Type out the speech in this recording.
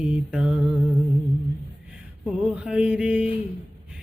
ও হায়রে।